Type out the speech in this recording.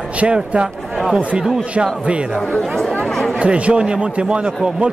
Certa, con fiducia vera. 3 giorni a Montemonaco molto.